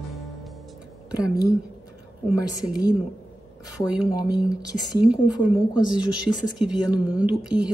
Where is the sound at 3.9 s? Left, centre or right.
Centre.